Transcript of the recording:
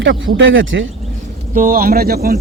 এটা ফুটে গেছে। তো আমরা যখন